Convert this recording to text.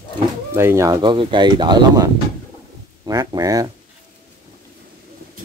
Đây nhờ có cái cây đỡ lắm à, mát mẻ.